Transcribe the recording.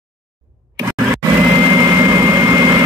(no speech)